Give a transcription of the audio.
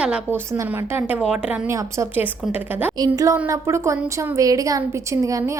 అలా పోస్తుంది అనమాట. అంటే వాటర్ అన్ని అబ్జర్వ్ చేసుకుంటది కదా. ఇంట్లో ఉన్నప్పుడు కొంచెం వేడిగా అనిపించింది కానీ.